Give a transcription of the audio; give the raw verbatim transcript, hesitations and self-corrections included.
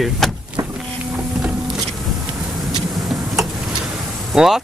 Well,